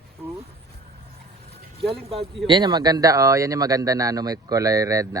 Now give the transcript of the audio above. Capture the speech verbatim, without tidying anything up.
Hmm? Galing Baguio. Yan yung maganda, oh. Yan yung maganda na ano, may kulay red na.